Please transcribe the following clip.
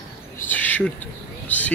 Should see.